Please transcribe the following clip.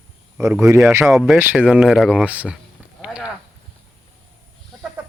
ওর ঘুরে আসা অভ্যেস, সেই জন্য এরকম হচ্ছে।